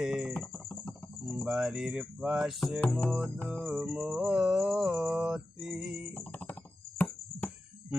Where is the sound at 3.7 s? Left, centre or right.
Centre.